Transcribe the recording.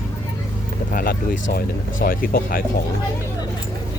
จะพาลัดดูอีกซอยหนึ่งซอยที่เขาขายของ